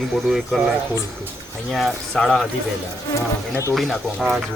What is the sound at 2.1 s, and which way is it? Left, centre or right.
Speech, centre.